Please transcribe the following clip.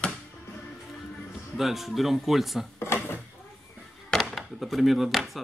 Дальше берем кольца. Это примерно 20.